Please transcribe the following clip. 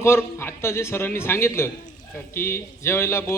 खरोखर आत्ता जे सरांनी सांगितलं की ज्यावेळेला.